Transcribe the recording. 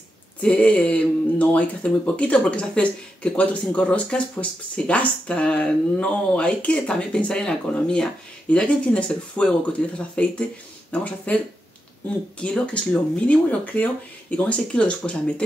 No hay que hacer muy poquito, porque si haces que 4 o 5 roscas, pues se gasta. No, hay que también pensar en la economía. Y ya que enciendes el fuego, que utilizas aceite, vamos a hacer un kilo, que es lo mínimo, yo creo, y con ese kilo después la metemos.